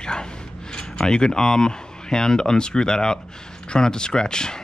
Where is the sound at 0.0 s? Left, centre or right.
Left.